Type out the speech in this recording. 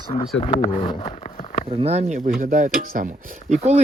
72-го. Принаймні виглядає так само. І коли